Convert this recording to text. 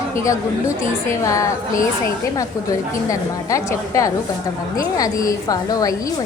ఇక గుండు తీసే ప్లేస్ అయితే మాకు దొరికిందనమాట. చెప్పారు కొంతమంది, అది ఫాలో అయ్యి.